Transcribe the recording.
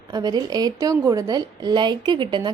അവരിൽ ഏറ്റവും കൂടുതൽ ലൈക്ക് കിട്ടുന്ന